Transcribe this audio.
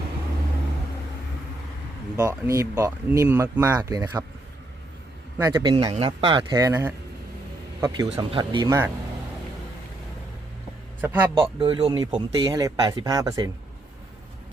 เบาะนี่เบาะนิ่มมาก ๆ เลยนะครับ น่าจะเป็นหนัง Nappa แท้นะฮะ เพราะผิวสัมผัสดีมาก สภาพเบาะโดยรวมนี่ผมตีให้เลย 85%